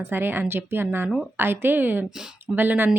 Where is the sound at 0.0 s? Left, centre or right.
Right.